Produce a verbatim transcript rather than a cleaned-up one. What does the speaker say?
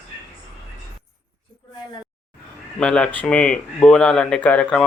లక్ష్మి బోనాలండి కార్యక్రమం.